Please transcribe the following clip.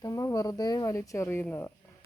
കിട്ടുമ്പോൾ വെറുതെ വലിച്ചെറിയുന്നതാണ്.